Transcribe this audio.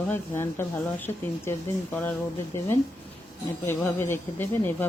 হয়, ঘ্রাণটা ভালো আসে। 3-4 দিন কড়া রোদে দেবেন, এভাবে রেখে দেবেন। এভাবে।